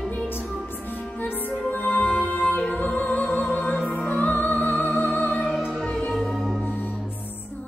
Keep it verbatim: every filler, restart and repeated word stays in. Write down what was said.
Tops, that's where you'll find me.